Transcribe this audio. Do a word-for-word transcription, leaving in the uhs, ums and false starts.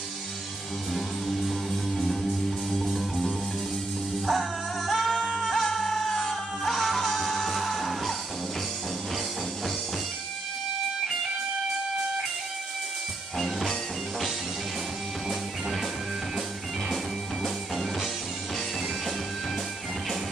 (no speech)